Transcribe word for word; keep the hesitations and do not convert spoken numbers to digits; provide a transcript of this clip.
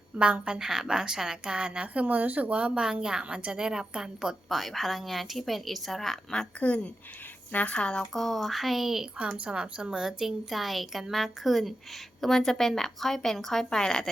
บางปัญหาบางสถานการณ์นะ คือโมรู้สึกว่าบางอย่างมันจะได้รับการปลดปล่อยพลังงานที่เป็นอิสระมากขึ้น นะคะ แล้วก็ให้ความสม่ำเสมอจริงใจกันมากขึ้น คือมันจะเป็นแบบค่อยเป็นค่อยไปแหละแต่